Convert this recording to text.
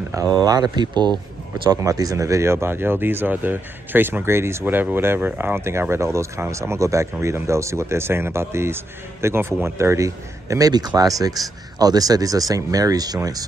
A lot of people were talking about these in the video about, yo, these are the Tracy McGrady's, whatever, whatever. I don't think I read all those comments. I'm gonna go back and read them though, see what they're saying about these. They're going for 130. They may be classics. Oh, they said these are St. Mary's joints.